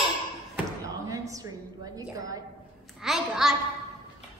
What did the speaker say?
Long and straight. What you got? I got.